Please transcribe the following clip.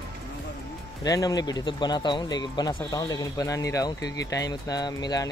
Randomly video तो बनाता हूँ, लेकिन बना सकता हूँ, लेकिन बना नहीं रहा हूँ क्योंकि टाइम उतना मिला नहीं।